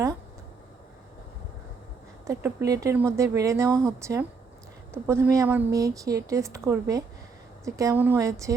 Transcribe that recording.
তো একটা প্লেটের মধ্যে বেড়ে নেওয়া হচ্ছে। তো প্রথমে আমার মেয়ে খেয়ে টেস্ট করবে যে কেমন হয়েছে।